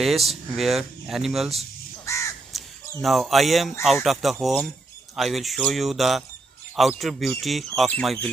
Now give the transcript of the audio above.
Place where animals. Now I am out of the home. I will show you the outer beauty of my village.